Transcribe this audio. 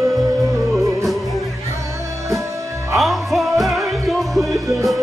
I'm fine complete.